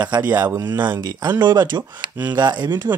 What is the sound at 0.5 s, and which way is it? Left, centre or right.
Speech, right.